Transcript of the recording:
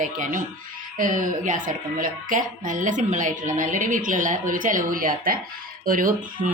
വയ്ക്കാനും ഗ്യാസ് അടുപ്പുമ്മലൊക്കെ നല്ല സിമ്പിളായിട്ടുള്ള നല്ലൊരു വീട്ടിലുള്ള ഒരു ചിലവുമില്ലാത്ത ഒരു.